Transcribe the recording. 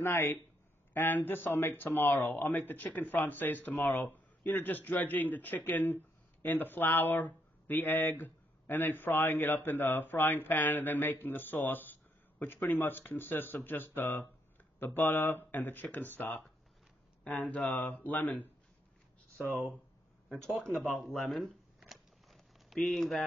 Night, and this I'll make tomorrow. I'll make the chicken francaise tomorrow. You know, just dredging the chicken in the flour, the egg, and then frying it up in the frying pan and then making the sauce, which pretty much consists of just the butter and the chicken stock and lemon. So, and talking about lemon, being that